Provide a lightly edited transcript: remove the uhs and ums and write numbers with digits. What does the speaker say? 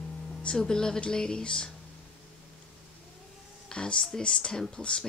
So, beloved ladies, as this temple space.